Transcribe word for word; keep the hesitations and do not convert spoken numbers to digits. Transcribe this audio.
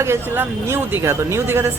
গেছিলাম নিউ দীঘা। তো নিউ দীঘাতে।